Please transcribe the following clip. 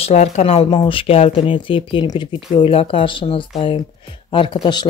Kanalıma hoş geldiniz. Yepyeni bir videoyla karşınızdayım. Arkadaşlar.